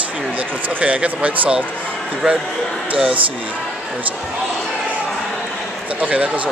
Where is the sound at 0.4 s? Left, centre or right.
Right.